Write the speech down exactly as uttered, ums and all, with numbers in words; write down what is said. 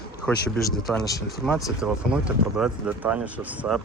Хоче більш детальніше інформації, телефонуйте, продавець детальніше все.